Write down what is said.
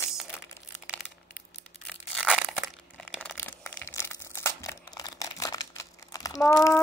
Mom.